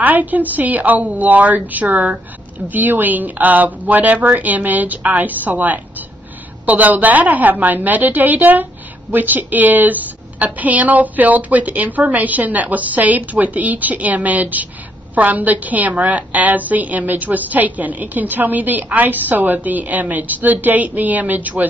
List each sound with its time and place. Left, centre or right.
0.0 s a woman's voice: right